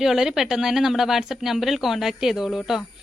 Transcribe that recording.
ഉള്ളവർ പെട്ടെന്ന് തന്നെ നമ്മുടെ വാട്സപ്പ് നമ്പറിൽ കോൺടാക്ട് ചെയ്തോളൂ കേട്ടോ.